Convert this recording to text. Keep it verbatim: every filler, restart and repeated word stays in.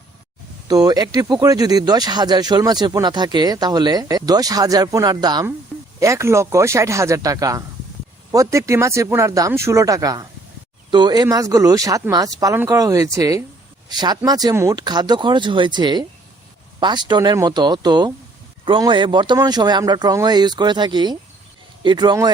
তো একটি পুকুরে যদি দশ হাজার শোল মাছের পোনা থাকে, তাহলে দশ হাজার পোনার দাম এক লক্ষ ষাট হাজার টাকা। প্রত্যেকটি মাছের পোনার দাম ষোলো টাকা। তো এই মাছগুলো সাত মাস পালন করা হয়েছে। সাত মাসে মোট খাদ্য খরচ হয়েছে পাঁচ টনের মতো। তো ট্রংওয়ে বর্তমান সময়ে আমরা ট্রংওয়ে ইউজ করে থাকি। এই ট্রংওয়ে।